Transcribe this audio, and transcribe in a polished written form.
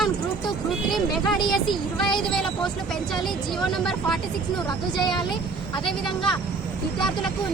Group 2, group 3 mega DSC 25,000 పోస్టులు పెంచాలి. GO number 46ను రద్దు చేయాలి. అదేవిధంగా విద్యార్థులకు